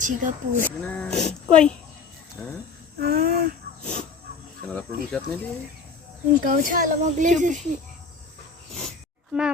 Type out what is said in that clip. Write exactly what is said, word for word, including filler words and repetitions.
మంచిగా పూ కొయ్. చిన్నప్పుడు మూసేస్తున్నాయి. ఇంకా చాలా మొగ్గలేసేసి. మా.